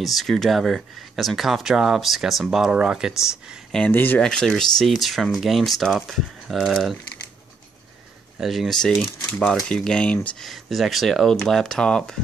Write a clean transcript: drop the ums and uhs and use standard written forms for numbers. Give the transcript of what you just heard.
Use a screwdriver. Got some cough drops, got some bottle rockets, and these are actually receipts from GameStop. As you can see, bought a few games. This is actually an old laptop.